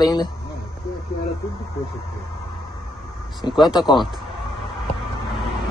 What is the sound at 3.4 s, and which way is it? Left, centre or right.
Speech, centre.